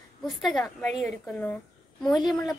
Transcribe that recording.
പുസ്തകം വഴിയൊരുക്കുന്നു. മൂല്യമുള്ള.